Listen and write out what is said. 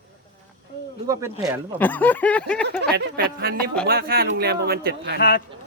หรือว่าเป็นแผนหรือเปล่า 8,000นี่ผมว่าค่าโรงแรมประมาณ7,000 ค่า